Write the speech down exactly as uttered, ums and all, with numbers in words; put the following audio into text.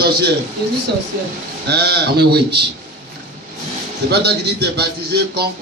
Sorcière. Je suis sorcière. Hein? I'm a witch. C'est pas toi qui dis que tu es baptisé comme.